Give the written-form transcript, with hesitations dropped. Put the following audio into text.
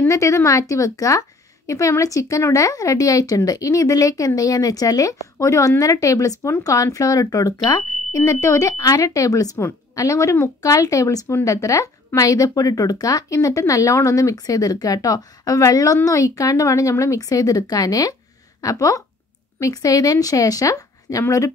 എന്നിട്ടിത് മാറ്റി വെക്കുക. ഇപ്പോൾ നമ്മൾ ചിക്കൻ ഇവിടെ റെഡി ആയിട്ടുണ്ട്. ഇനി ഇതിലേക്ക് എന്ത് ചെയ്യാന്ന് വെച്ചാൽ ഒരു 1.5 table spoon cornflour ഇട്ട് കൊടുക്കുക. എന്നിട്ട് ഒരു അര ടേബിൾ സ്പൂൺ അല്ലെങ്കിൽ ഒരു 3/4 ടേബിൾ സ്പൂണിന്റെ അത്ര മൈദപ്പൊടി ഇട്ട് കൊടുക്കുക. എന്നിട്ട് നല്ലോണം ഒന്ന് മിക്സ് ചെയ്തെടുക്കുക കേട്ടോ. അപ്പോൾ വെള്ളമൊന്നും ഒഴിക്കാണ്ട് വേണം നമ്മൾ മിക്സ് ചെയ്തെടുക്കാൻ. അപ്പോൾ മിക്സ് ചെയ്തതിന് ശേഷം നമ്മളൊരു